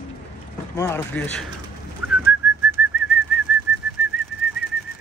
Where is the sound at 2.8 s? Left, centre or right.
Centre.